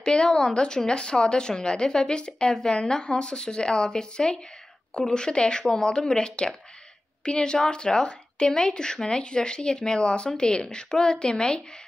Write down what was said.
Belə olanda cümlə sadə cümlədir və biz əvvəlinə hansısa sözü əlavə etsək, quruluşu dəyişib olmalıdır, mürəkkəb. Birinci artıraq. Demək düşmənə güzəştə getmək lazım deyilmiş. Burada demək.